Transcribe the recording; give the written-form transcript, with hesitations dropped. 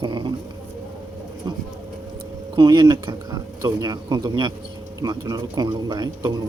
ခွန်ရဲ့နှစ်ခတ်က3ညခွန်3ညဒီမှာကျွန်တော်တို့ခွန်လုံးပိုင်း3လုံး။